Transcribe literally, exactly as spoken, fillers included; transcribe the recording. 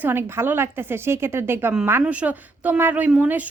অনেক ভালো লাগতেছে, সেই ক্ষেত্রে দেখবা মানুষও তোমার ওই মনের।